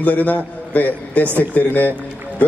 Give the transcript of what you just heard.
Ve desteklerine.